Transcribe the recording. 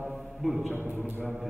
Buyurun, çapulunu garanti.